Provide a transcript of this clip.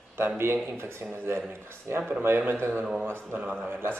También infecciones dérmicas, ¿ya? Pero mayormente no lo van a ver. Las